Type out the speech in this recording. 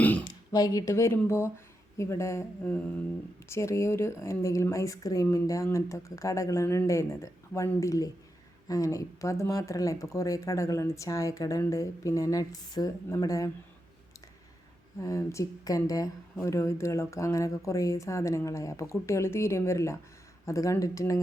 വൈകിട്ട് വരുമ്പോൾ ഇവിടെ ചെറിയൊരു എന്തെങ്കിലും ഐസ്ക്രീമിന്റെ അങ്ങനത്തെ ഒക്കെ കടകളാണ് ഉണ്ടായിരുന്നത്, വണ്ടിയില്ലേ അങ്ങനെ. ഇപ്പോൾ അത് മാത്രമല്ല, ഇപ്പോൾ കുറേ കടകളുണ്ട്. ചായക്കട ഉണ്ട്, പിന്നെ നട്ട്സ്, നമ്മുടെ ചിക്കന്റെ ഓരോ ഇതുകളൊക്കെ, അങ്ങനെയൊക്കെ കുറേ സാധനങ്ങളായി. അപ്പോൾ കുട്ടികൾ തീരെയും വരില്ല. അത് കണ്ടിട്ടുണ്ടെങ്കിൽ.